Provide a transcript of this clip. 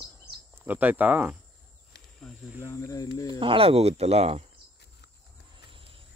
ಗೊತ್ತಾಯ್ತಾ? ಇಲ್ಲ ಅಂದರೆ ಇಲ್ಲಿ ಹಾಳಾಗೋಗುತ್ತಲ್ಲ.